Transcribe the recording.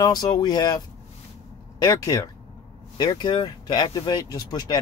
Also, we have AirCare. AirCare to activate, just push that